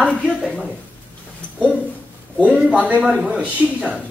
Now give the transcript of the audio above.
칸이 비었다 이 말이야. 공 반대말이 뭐예요? 식이잖아.